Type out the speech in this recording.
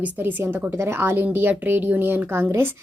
ವಿಸ್ತರಿಸಿ ಅಂತ ಕೊಟ್ಟಿದ್ದಾರೆ. All India Trade Union Congress.